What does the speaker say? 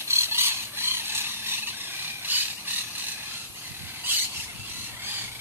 (no speech)